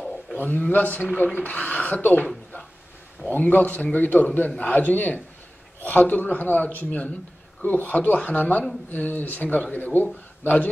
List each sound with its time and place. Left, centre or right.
0.4 s a man's voice: left
3.3 s a man's voice: left